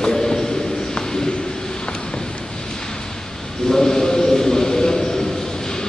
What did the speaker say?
Demandstratie.